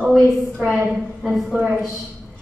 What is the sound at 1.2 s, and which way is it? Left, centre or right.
Speech, centre.